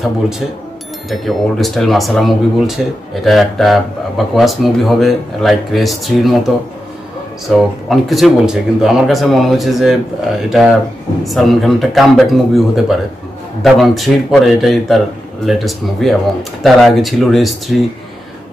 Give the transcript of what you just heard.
বলছে, এটাকে old style মাসালা মুভি বলছে, এটা একটা বাকওয়াস মুভি হবে লাইক রেস 3-র মতো। সো অনেক কিছুই বলছে, কিন্তু আমার কাছে মনে হয়েছে যে এটা সালমান খান একটা কামব্যাক মুভি হতে পারে। দাবাং 3-র পরে এটাই তার লেটেস্ট মুভি, এবং তার আগে ছিল রেস 3।